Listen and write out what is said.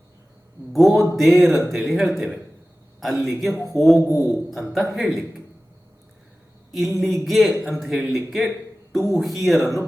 Go there ಅಂತೇಳಿ ಹೇಳ್ತೇವೆ, ಅಲ್ಲಿಗೆ ಹೋಗು ಅಂತ ಹೇಳಲಿಕ್ಕೆ. ಇಲ್ಲಿಗೆ ಅಂತ ಹೇಳಲಿಕ್ಕೆ ಟು here ಅನ್ನು.